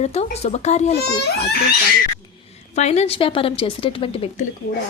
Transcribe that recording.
శుభకార్యాలకు హాజరవుతారు. ఫైనాన్స్ వ్యాపారం చేసేటటువంటి వ్యక్తులు కూడా.